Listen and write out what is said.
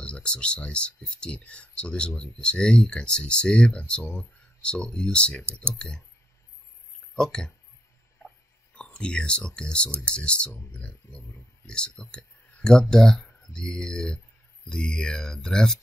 As exercise 15. So this is what you can say. You can say save and so on. So you save it. Okay. Okay. Yes. Okay. So exists. So I'm gonna replace it. Okay. Got the draft.